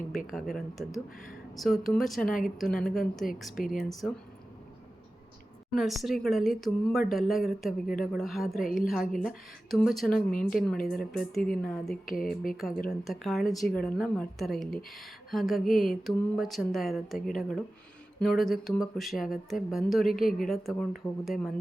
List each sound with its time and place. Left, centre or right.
0.3 s speech: centre
3.5 s a woman's voice: left
3.8 s speech: centre
5.7 s speech: centre
10.2 s a woman's voice: left
11.2 s speech: centre
12.0 s a woman's voice: left
12.9 s speech: centre